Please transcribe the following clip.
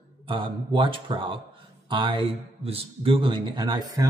Watch Prowl, I was Googling and I found